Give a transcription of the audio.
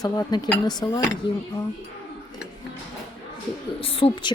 Салатників не салат їм, а супчик.